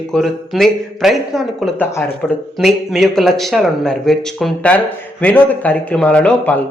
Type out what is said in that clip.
చేకూరుతుంది. ప్రయత్నానుకూలత ఏర్పడుతుంది. మీ యొక్క లక్ష్యాలను నెరవేర్చుకుంటారు. వినోద కార్యక్రమాలలో.